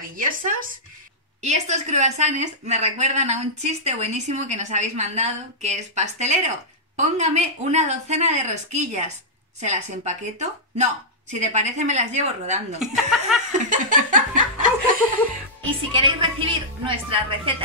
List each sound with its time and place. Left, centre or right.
0.1 s a woman's voice: right
12.9 s speech: centre
13.5 s a woman's voice: right
15.9 s a woman's voice: centre